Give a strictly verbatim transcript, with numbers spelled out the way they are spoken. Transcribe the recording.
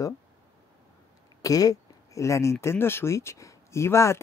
Que la Nintendo Switch iba a